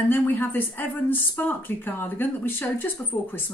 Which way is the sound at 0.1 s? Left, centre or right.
Left.